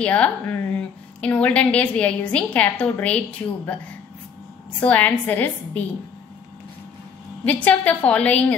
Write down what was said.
Here, in olden days we are using cathode ray tube. So answer is B. Which of the following